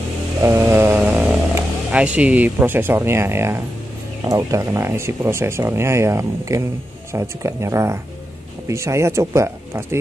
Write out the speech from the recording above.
IC prosesornya ya. Kalau udah kena IC prosesornya ya mungkin saya juga nyerah. Tapi saya coba, pasti.